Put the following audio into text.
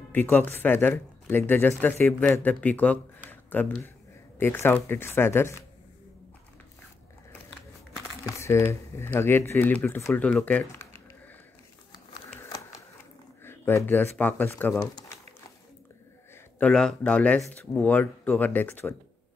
Peacock's feather, like just the same way the peacock comes, takes out its feathers. It's again really beautiful to look at when the sparkles come out. Now let's move on to our next one.